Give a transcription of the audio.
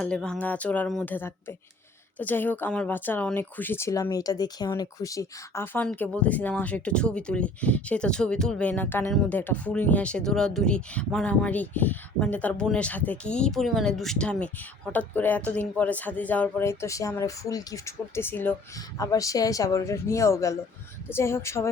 ভাঙা চোরার মধ্যে থাকবে। তো যাই হোক, আমার বাচ্চারা অনেক খুশি ছিল, আমি এটা দেখে অনেক খুশি। আফানকে বলতেছিলাম আসো একটু ছবি তুলি, সে তো ছবি তুলবেই না, কানের মধ্যে একটা ফুল নিয়ে আসে, দৌড়াদৌড়ি মারামারি, মানে তার বোনের সাথে কী পরিমাণে দুষ্টামি। হঠাৎ করে এতদিন পরে ছাদে যাওয়ার পরে তো সে আমার ফুল গিফট করতেছিল, আবার সে এসে আবার ওটা নিয়েও গেল। তো যাই হোক, সবাই।